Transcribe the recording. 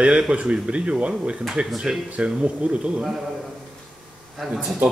Le puede subir brillo o algo, es que no sé, se ve muy oscuro todo, ¿eh? Vale. Está todo.